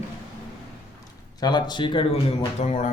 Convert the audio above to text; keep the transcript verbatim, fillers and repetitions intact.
చాలా చీకటిగా ఉంది మొత్తం కూడా.